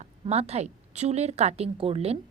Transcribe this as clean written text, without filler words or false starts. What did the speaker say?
মাথায় চুলের কাটিং করলেন।